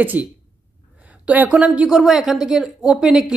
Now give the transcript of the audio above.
তো এখন আমি কি করব, এখান থেকে ওপেনে।